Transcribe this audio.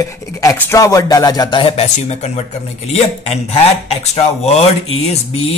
एक extra word डाला जाता है पैसिव में कन्वर्ट करने के लिए, and that extra word is be.